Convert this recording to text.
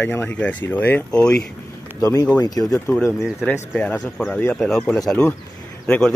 Caña Mágica de Siloé, hoy domingo 22 de octubre de 2003, pedalazos por la vida, pedalazos por la salud. Recordemos.